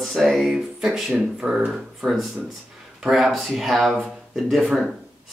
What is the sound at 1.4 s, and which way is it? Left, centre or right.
Speech, right.